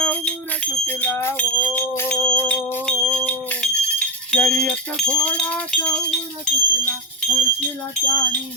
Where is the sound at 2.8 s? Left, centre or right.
Centre.